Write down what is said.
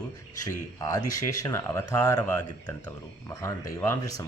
ಶ್ರೀ ಆದಿಶೇಷನ ಅವತಾರವಾಗಿದ್ದಂಥವರು, ಮಹಾನ್ ದೈವಾಂಶ.